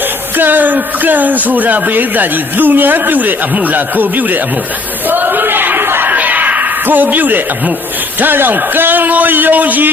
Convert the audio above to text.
ကံ ကံဆိုတာ ပရိသတ်ကြီး သူများပြုတဲ့အမှုလား ကိုယ်ပြုတဲ့အမှုလား။ ကိုယ်ပြုတဲ့အမှုပါဗျာ။ ကိုယ်ပြုတဲ့အမှု။ ဒါကြောင့် ကံကိုယုံကြည်